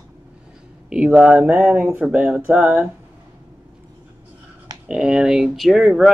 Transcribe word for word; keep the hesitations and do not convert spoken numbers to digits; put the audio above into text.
Eli Manning for Bama Tide. And a Jerry Rice.